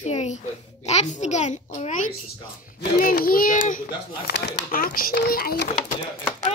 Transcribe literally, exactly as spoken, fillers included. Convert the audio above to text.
Fury. That's the gun, alright? And then here, actually, I.